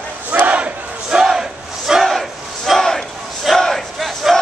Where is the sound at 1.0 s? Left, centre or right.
Centre.